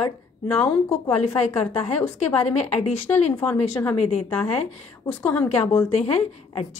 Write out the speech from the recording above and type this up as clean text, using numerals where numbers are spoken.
Noun को qualify करता है, उसके बारे में एडिशनल इंफॉर्मेशन हमें देता है, उसको हम क्या बोलते हैं?